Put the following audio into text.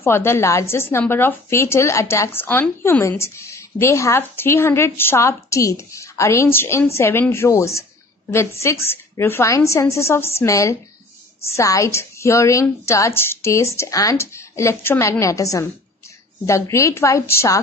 For the largest number of fatal attacks on humans. They have 300 sharp teeth arranged in 7 rows with 6 refined senses of smell, sight, hearing, touch, taste and electromagnetism. The great white shark.